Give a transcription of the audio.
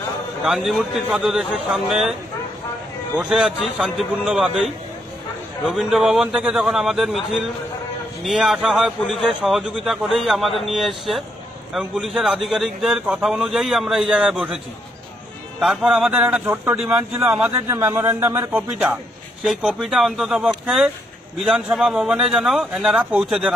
গান্ধী মূর্তির পাদদেশের সামনে বসে আছি শান্তিপূর্ণভাবেই। রবীন্দ্র ভবন থেকে যখন আমাদের মিছিল নিয়ে আসা হয়, পুলিশের সহযোগিতা করেই আমাদের নিয়ে এসছে এবং পুলিশের আধিকারিকদের কথা অনুযায়ী আমরা এই জায়গায় বসেছি। তারপর আমাদের একটা ছোট্ট ডিমান্ড ছিল, আমাদের যে মেমোরেন্ডামের কপিটা, সেই কপিটা অন্ততপক্ষে বিধানসভা ভবনে যেন এনারা পৌঁছে দেন।